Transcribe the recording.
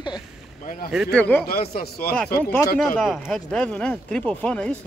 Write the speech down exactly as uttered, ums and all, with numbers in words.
Ele pegou. Não dá essa sorte. Placão top, né? Da Red Devil, né? Triple Fan, é isso?